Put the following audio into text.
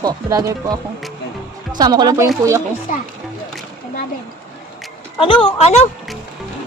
Po, vlogger po ako. Kasama ko lang po yung kuya ko. Ano? Ano?